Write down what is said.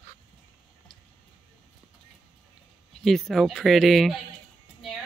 He's so pretty.